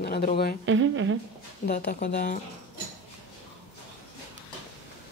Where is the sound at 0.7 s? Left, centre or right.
Right.